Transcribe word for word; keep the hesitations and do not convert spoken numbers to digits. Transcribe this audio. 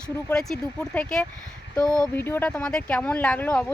শুরু করেছি দুপুর থেকে। তো ভিডিওটা তোমাদের কেমন লাগলো অবশ্যই।